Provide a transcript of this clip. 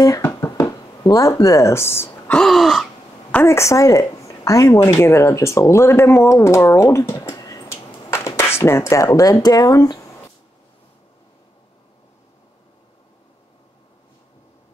Love this. I'm excited. I want to give it just a little bit more whirled. Snap that lid down.